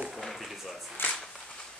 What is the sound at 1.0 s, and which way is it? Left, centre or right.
Speech, left.